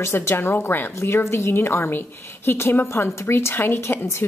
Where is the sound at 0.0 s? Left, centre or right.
Left.